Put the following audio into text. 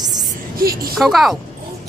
Coco.